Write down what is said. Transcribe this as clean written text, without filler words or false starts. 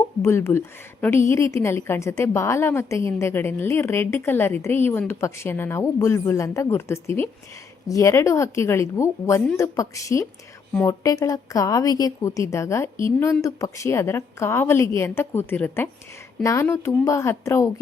ಬುಲ್ಬುಲ್. ನೋಡಿ, ಈ ರೀತಿನಲ್ಲಿ ಕಾಣಿಸುತ್ತೆ. ಬಾಲ ಮತ್ತು ಹಿಂದೆಗಡೆನಲ್ಲಿ ರೆಡ್ ಕಲರ್ ಇದ್ದರೆ ಈ ಒಂದು ಪಕ್ಷಿಯನ್ನು ನಾವು ಬುಲ್ಬುಲ್ ಅಂತ ಗುರುತಿಸ್ತೀವಿ. ಎರಡು ಹಕ್ಕಿಗಳಿದ್ವು. ಒಂದು ಪಕ್ಷಿ ಮೊಟ್ಟೆಗಳ ಕಾವಿಗೆ ಕೂತಿದ್ದಾಗ ಇನ್ನೊಂದು ಪಕ್ಷಿ ಅದರ ಕಾವಲಿಗೆ ಅಂತ ಕೂತಿರುತ್ತೆ. ನಾನು ತುಂಬ ಹತ್ತಿರ ಹೋಗಿ.